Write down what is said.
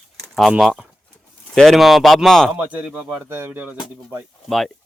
ஆமாம், சரி மாமா, பாப்போமா. ஆமா, சரி பாப்பா, அடுத்த வீடியோவில் சந்திப்போம். பாய். பாய்.